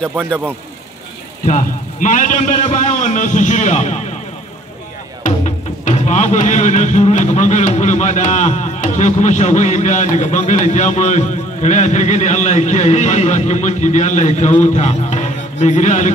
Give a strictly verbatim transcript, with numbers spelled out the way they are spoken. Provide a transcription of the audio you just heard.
Daban-daban. Ta. Ma dambe na bayan wannan su shirya. Bahagon Yelo na Suru daga ɓangaren Kudu da sai kuma Shagon Inda daga ɓangaren Jamus. Kare a jirgin da Allah ya kiyaye faɗuwa cikin minti da Allah ya kawo ta. Mai gida.